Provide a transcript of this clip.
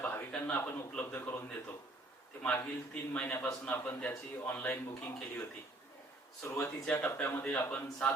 भाविकांना आपण उपलब्ध करून देतो. ते मागील 3 महिन्यापासून आपण त्याची ऑनलाईन बुकिंग केली होती. सुरुवातीच्या टप्प्यामध्ये आपण 7.